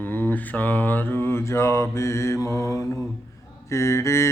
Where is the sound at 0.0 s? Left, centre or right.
Left.